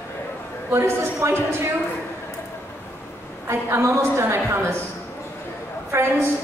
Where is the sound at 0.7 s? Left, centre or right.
Right.